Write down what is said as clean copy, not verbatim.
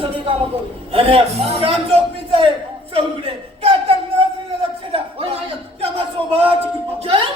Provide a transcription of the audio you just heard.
सगळी कामं करू. अरे काम जोखमीचं आहे चौगडे, का तर नजरेला लक्ष द्या. होय, नायक. त्या शोभाची कृपा. जय.